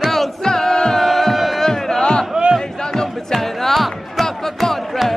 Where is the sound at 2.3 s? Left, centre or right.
Right.